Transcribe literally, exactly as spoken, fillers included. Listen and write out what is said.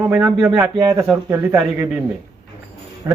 મહિનામાં બી અમે આપી આવ્યા હતા સર, પહેલી તારીખે બી મેં. અને.